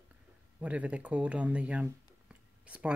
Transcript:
Whatever they're called on the spider.